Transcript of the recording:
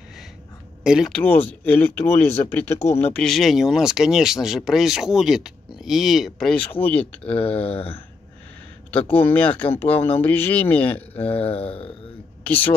Электролиза при таком напряжении у нас, конечно же, происходит. И происходит в таком мягком плавном режиме. Кислород.